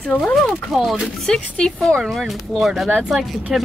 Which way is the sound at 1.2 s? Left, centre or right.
Centre.